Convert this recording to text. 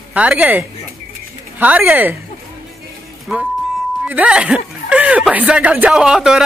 हार गए, हार गए, पैसा खर्चा हुआ तोरा।